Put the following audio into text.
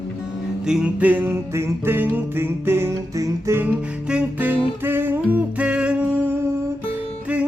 ตึงตึงตึงตึงตึงตึงตึงตึงตึงตึงตึงตึง ตึง.